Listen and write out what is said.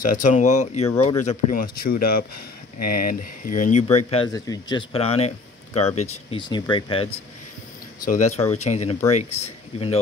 So I told him, well, your rotors are pretty much chewed up, and your new brake pads that you just put on it, garbage, needs new brake pads. So that's why we're changing the brakes, even though